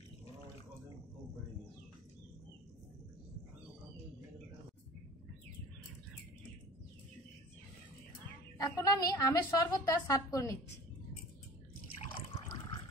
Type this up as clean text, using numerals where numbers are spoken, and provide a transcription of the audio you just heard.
এখন আমি আমের শরবতটা সার্ভ করে নিচ্ছি।